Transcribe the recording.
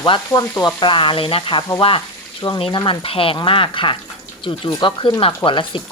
ว่าท่วมตัวปลาเลยนะคะ เพราะว่าช่วงนี้น้ำมันแพงมากค่ะ จู่ๆก็ขึ้นมาขวดละ10